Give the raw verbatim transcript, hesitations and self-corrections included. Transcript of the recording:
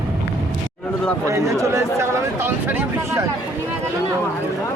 এই যে চলে এসেছে এখন আমি তালসারি উড়িষ্যায়।